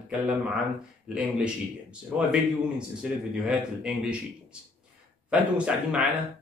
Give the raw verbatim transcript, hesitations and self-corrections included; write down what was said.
هنتكلم عن ال English idioms، هو فيديو من سلسلة فيديوهات ال English idioms. فأنتم مستعدين معانا؟